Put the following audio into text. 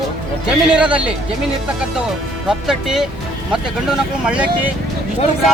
ಜಮೀನಿರೋದಲ್ಲಿ ಜಮೀನು ಇರ್ತಕ್ಕಂಥವು ರೊತ್ತಟ್ಟಿ ಮತ್ತು ಗಂಡು ಮಕ್ಕಳು ಮಳ್ಳಟ್ಟಿ ಮೂರು ಗ್ರಾಮ.